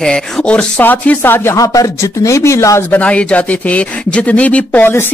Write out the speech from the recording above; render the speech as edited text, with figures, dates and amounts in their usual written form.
है। और साथ ही साथ यहां पर जितने भी लॉज बनाए जाते थे, जितने भी पॉलिसी।